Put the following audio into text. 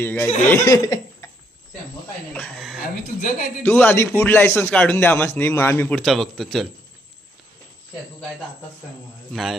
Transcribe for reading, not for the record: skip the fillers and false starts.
काय ते? मग काय नाही. आम्ही तुझं काय ते. तू आधी फूड लायसन्स काढून द्या आम्हासनी, मग आम्ही पुढचा बघतो. चल. तू काय तर आताच सांग मला. नाही.